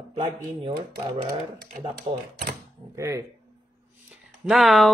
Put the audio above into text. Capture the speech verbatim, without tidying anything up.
Plug in your power adapter. Okay. Now,